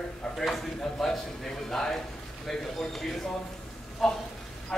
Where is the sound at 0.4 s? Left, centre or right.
Centre.